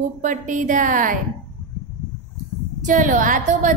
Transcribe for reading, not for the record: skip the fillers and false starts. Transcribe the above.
પટ્ટી થાય. ચલો, આ તો.